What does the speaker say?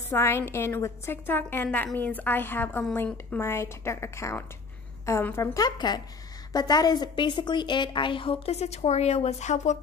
Sign in with TikTok, and that means I have unlinked my TikTok account from CapCut. But that is basically it. I hope this tutorial was helpful.